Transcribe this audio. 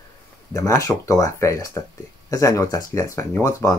De mások továbbfejlesztették. 1898-ban.